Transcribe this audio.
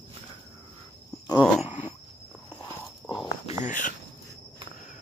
Oh. Oh, yes.